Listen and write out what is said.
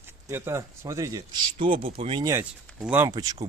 Это, смотрите, чтобы поменять лампочку.